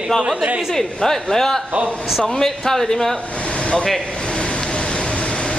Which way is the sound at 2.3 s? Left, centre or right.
Centre.